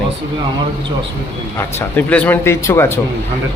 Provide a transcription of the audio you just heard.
অসুবিধা, আমারও কিছু অসুবিধা নেই। আচ্ছা, তুমি প্লেসমেন্টে ইচ্ছুক আছো? 100।